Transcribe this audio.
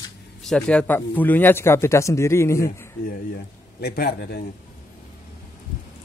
Bisa dilihat Pak, bulunya juga beda sendiri ini. Iya. Lebar dadanya.